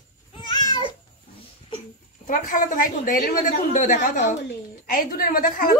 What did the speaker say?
তোমার খালাতো ভাই কোনটা? এর মধ্যে কোনটা দেখাও তো। এই দুটোর মধ্যে খালা।